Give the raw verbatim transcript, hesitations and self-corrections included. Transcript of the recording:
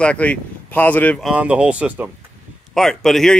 Exactly positive on the whole system. All right, but here